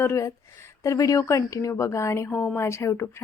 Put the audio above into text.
करूयात. तर video continue बघा आणि हो, माझ्या यूट्यूब.